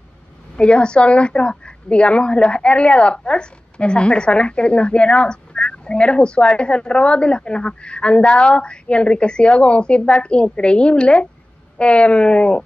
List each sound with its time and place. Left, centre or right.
0.6 s a woman's voice: left